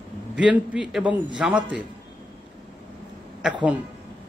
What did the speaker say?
BNP এবং জামাতের এখন